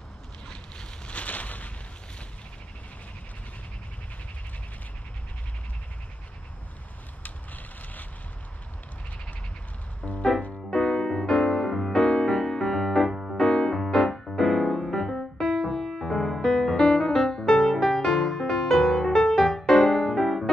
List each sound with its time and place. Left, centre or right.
0.5 s boat: left
1.1 s a sound: left
7.2 s a sound: left
10.0 s music: left
10.7 s music: centre
13.1 s music: centre
13.4 s music: centre